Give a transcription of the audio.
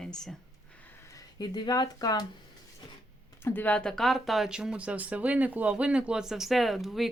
І дев'ята карта, чому це все виникло? Виникло це все.